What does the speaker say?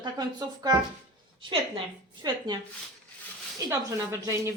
Ta końcówka świetnie, świetnie. I dobrze nawet, że jej nie